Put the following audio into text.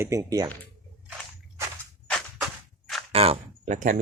เปียงๆ อ้าว แล้วแคม